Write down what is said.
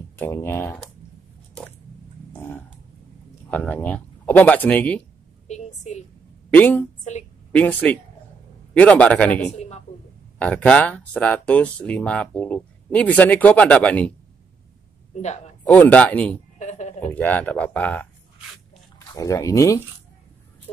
Daunnya. Nah, warnanya. Apa Mbak jenenge iki? Pink silk. Pink Slick. Pink slick. Piro Mbak harganya iki? 150. Harga 150. Ini bisa nego apa enggak Pak ini? Enggak, Mas. Oh, enggak ini. Oh ya, enggak apa-apa. Kalau yang ini?